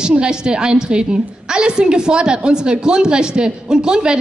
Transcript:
Menschenrechte eintreten. Alle sind gefordert, unsere Grundrechte und Grundwerte.